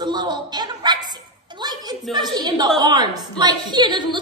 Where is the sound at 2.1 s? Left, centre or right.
Centre.